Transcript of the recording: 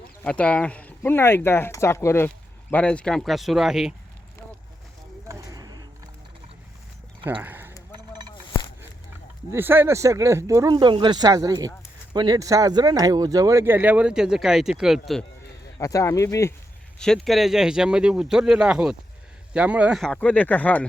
आता पुन्हा एकदा चाकवर भरायचं कामकाज सुरू आहे. हां, दिसायला सगळं दुरून डोंगर साजरे, पण हे साजरं नाही हो, जवळ गेल्यावर त्याचं काय ते कळतं. आता आम्ही बी शेतकऱ्याच्या ह्याच्यामध्ये उतरलेलो आहोत, त्यामुळं आको देखा हाल.